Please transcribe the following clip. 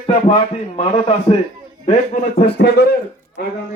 Party মাঠত আছে, বেগ্গুনে চেষ্টা গরের আগামী।